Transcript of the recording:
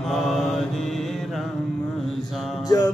माहे रमज़ान। जब।